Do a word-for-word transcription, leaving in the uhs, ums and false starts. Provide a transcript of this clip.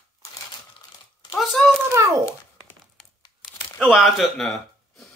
What's all about? Oh, I don't know.